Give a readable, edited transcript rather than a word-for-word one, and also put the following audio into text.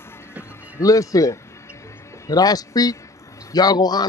Listen, could I speak? Y'all gonna honor.